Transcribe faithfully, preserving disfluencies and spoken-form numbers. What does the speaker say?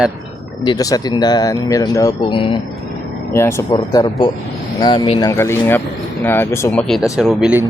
At dito sa tindahan, meron daw pong yung supporter po namin ng Kalingap na gustong makita si Rubilin.